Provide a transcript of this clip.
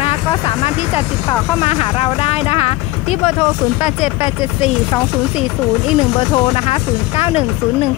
ก็สามารถที่จะติดต่อเข้ามาหาเราได้นะคะ ที่เบอร์โทร 0878742040 อีกหนึ่งเบอร์โทรนะคะ 09101